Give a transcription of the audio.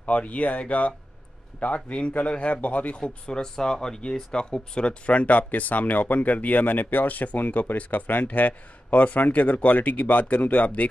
और ये आएगा dark green colour है, बहुत ही खूबसूरत सा। और ये इसका खूबसूरत फ्रंट आपके सामने ओपन कर दिया मैंने, प्योर शिफॉन के ऊपर इसका फ्रंट है। और फ्रंट की अगर क्वालिटी की बात करूं तो आप देख